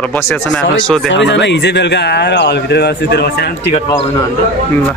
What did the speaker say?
बसेका छन् आफ्नो सो देखाउन। हिजो बेलुका आएर हलभित्र गएर सुतेर बसेर टिकट पाउँदैन अन्त। ल।